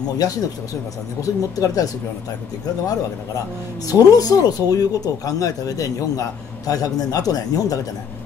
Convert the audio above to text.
もうヤシの木とかそういうのがさ、根こそぎ持ってかれたりするような台風っていくらでもあるわけだから、そろそろそういうことを考えた上で日本が対策ね、あとね、日本だけじゃない。